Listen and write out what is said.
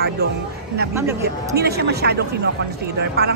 Nabibigyan, hindi na siya masyadong kinoconsider. Parang